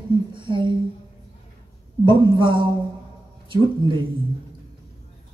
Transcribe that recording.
Tay bấm vào chút nỉ.